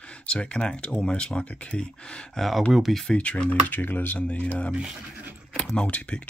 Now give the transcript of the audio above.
So it can act almost like a key. I will be featuring these jigglers and the multi-pick.